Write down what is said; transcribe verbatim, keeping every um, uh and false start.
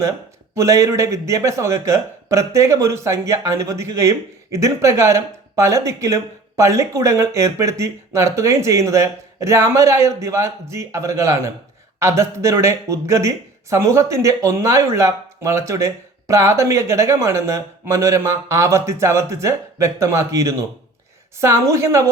പുലയരുടെ വിദ്യാഭ്യാസ വകക്ക് പ്രത്യേകം ഒരു സംഖ്യ അനുവദിക്കുകയും ഇതിൻ പ്രകാരം പല ദിക്കിലും പള്ളിക്കൂടങ്ങൾ ഏർപ്പെടുത്തി നടത്തുകയും ചെയ്യുന്നത് രാമരായർ ദിവാൻജി അവർകളാണ്. അധസ്ഥിതരുടെ ഉദ്ഗതി സമൂഹത്തിന്റെ ഒന്നായുള്ള വളർച്ചയുടെ പ്രാഥമിക ഘടകമാണെന്ന് മനോരമ ആവർത്തിച്ചാവർത്തിച്ച് വ്യക്തമാക്കിയിരുന്നു. സാമൂഹ്യ നവോ.